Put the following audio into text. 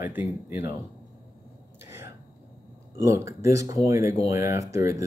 I think, you know, look, this coin they're going after, it